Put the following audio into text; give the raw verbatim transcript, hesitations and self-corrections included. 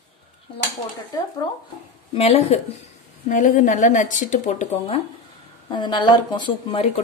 எல்லாம் போட்டுட்டு அப்புறம் மிளகு மிளகு நல்லா நச்சுட்டு போட்டுக்கோங்க. அது நல்லாயிருக்கும் சூப் மாதிரி.